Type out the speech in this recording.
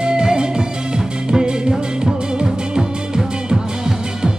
내 옆으로.